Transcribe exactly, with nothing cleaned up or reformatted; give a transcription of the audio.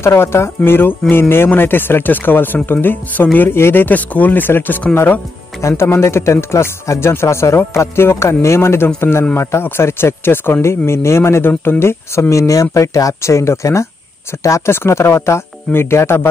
తర్వాత మీరు మీ నేమ్ అయితే సెలెక్ట్ చేసుకోవాల్సి ఉంటుంది. సో మీరు ఏదైతే స్కూల్ ని సెలెక్ట్ చేసుకున్నారో, ఎంతమంది అయితే tenth class exams రాసారో ప్రతి ఒక్క నేమ్ అనేది ఉంటుందన్నమాట. ఒకసారి చెక్ చేసుకోండి, మీ నేమ్ అనేది ఉంటుంది. సో మీ నేమ్ పై ట్యాప్ చేయండి, ఓకేనా. సో ట్యాప్ చేసుకున్న తర్వాత మీ date of birth.